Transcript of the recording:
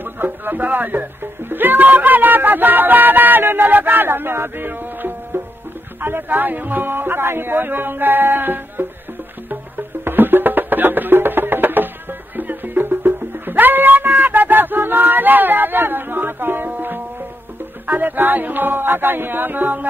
Chiwo kala kasaba lumele kala miabi. Ale kanyi mo akanyi koyonga. Layana bata suno lele bata. Ale kanyi mo akanyi koyonga.